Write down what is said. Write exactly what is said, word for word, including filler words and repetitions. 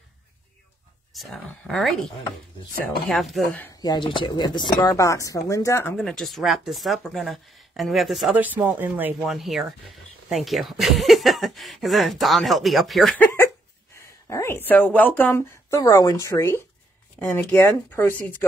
So, alrighty. So we have the, yeah, I do too. We have the cigar box for Linda. I'm gonna just wrap this up. We're gonna, and we have this other small inlaid one here. Thank you. Because Don helped me up here. All right, so welcome the Rowan Tree. And again, proceeds go.